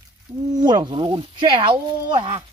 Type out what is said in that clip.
អូ ឡើងសលូនចេះអូយ។